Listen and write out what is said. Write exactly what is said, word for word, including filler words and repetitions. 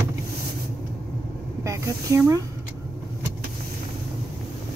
Backup camera.